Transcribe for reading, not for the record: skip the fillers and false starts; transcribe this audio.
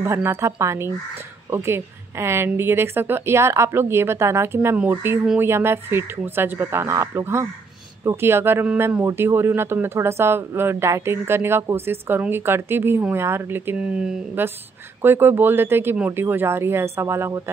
भरना था पानी। ओके, एंड ये देख सकते हो यार, आप लोग ये बताना कि मैं मोटी हूँ या मैं फिट हूँ, सच बताना आप लोग। हाँ, क्योंकि अगर मैं मोटी हो रही हूँ ना तो मैं थोड़ा सा डाइटिंग करने का कोशिश करूँगी, करती भी हूँ यार, लेकिन बस कोई कोई बोल देते हैं कि मोटी हो जा रही है, ऐसा वाला होता है।